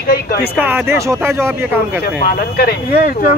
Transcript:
किसका आदेश होता है जो आप ये काम करते हैं? पालन करें। ये।